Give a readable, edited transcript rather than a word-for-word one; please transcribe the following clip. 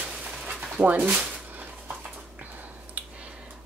One.